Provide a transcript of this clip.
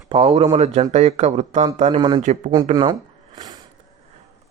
పావురముల జంట యొక్క వృత్తాంతాన్ని మనం చెప్పుకుంటున్నాం.